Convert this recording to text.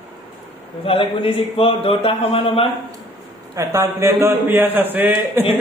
ইফালে কোনে জিকিব? দুটা সমান সমান। এটা প্লেটত পিঁয়াজ আছে।